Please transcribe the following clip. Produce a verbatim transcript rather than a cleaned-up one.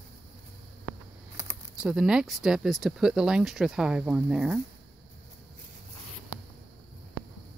So the next step is to put the Langstroth hive on there.